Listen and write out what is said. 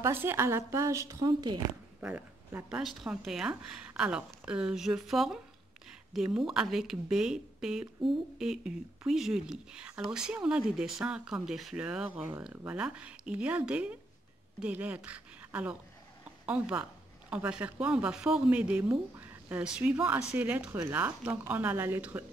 Passer à la page 31. Voilà, la page 31. Alors, je forme des mots avec B, P, O et U. Puis je lis. Alors, si on a des dessins comme des fleurs, voilà, il y a des lettres. Alors, on va faire quoi? On va former des mots suivant à ces lettres-là. Donc, on a la lettre.